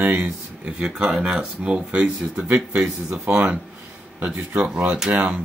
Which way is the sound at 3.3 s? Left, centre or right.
Right.